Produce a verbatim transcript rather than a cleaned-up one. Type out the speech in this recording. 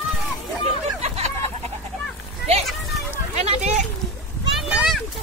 Dek, enak, Dek. Enak.